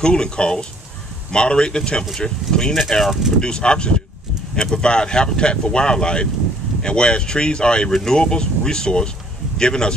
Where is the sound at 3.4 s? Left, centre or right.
Centre.